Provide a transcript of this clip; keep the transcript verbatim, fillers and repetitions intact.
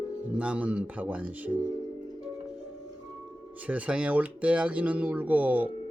남은 박완신. 세상에 올 때 아기는 울고.